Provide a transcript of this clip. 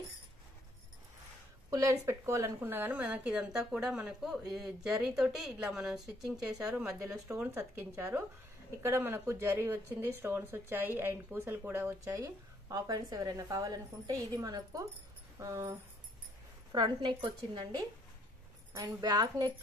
Full hands పెట్టుకోవాలనుకున్నా కానీ మనకి ఇదంతా కూడా మనకు జరీతోటి ఇలా మనం స్టిచ్చింగ్ చేశారు, మధ్యలో స్టోన్స్ అతికించారు. ఇక్కడ మనకు జరీ వచ్చింది, స్టోన్స్ వచ్చాయి అండ్ పూసలు కూడా వచ్చాయి. హాఫ్ హ్యాండ్స్ ఎవరైనా కావాలనుకుంటే ఇది మనకు ఫ్రంట్ నెక్ వచ్చిందండి. And back neck.